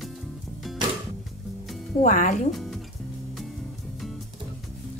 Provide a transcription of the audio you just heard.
O alho.